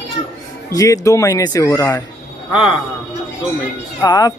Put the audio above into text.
ये 2 महीने से हो रहा है। हाँ, 2 महीने से। आप